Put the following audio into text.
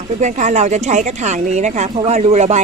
เพื่อนๆคะเราจะใช้กระถางนี้นะคะ เพราะว่ารูระบาย